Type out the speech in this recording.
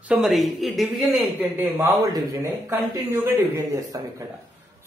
So మరి ఈ division ఏంటంటే మామూలు డివిజనే, కంటిన్యూగా డివిజన్ చేస్తాం ఇక్కడ.